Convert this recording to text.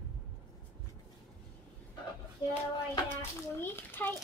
So I got we tight.